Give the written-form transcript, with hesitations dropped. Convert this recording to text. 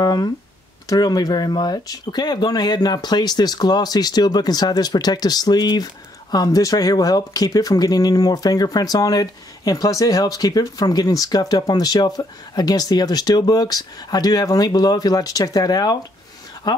thrill me very much. Okay, I've gone ahead and I placed this glossy steelbook inside this protective sleeve. This right here will help keep it from getting any more fingerprints on it, and plus it helps keep it from getting scuffed up on the shelf against the other steelbooks. I do have a link below if you'd like to check that out. I